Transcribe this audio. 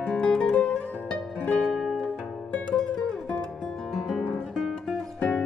(no speech)